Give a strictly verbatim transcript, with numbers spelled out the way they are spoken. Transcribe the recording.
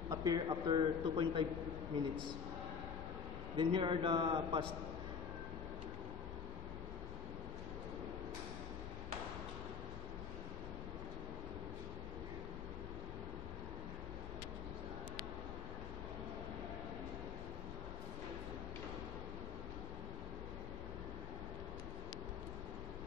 Appear after two point five minutes. Then here are the past.